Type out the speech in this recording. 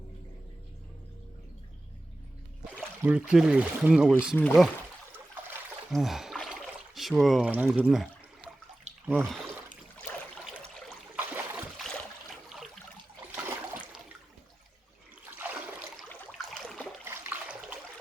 물길을 건너고 있습니다. 아, 시원하게 좋네. 와.